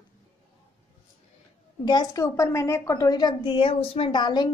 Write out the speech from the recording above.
Gas के ऊपर मैंने एक कटोरी रख दी है, उसमें डालेंगे।